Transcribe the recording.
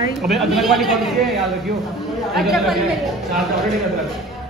अबे अदरक वाली कौन सी है याद रखियो। अदरक वाली चार चॉकलेट एक अदरक।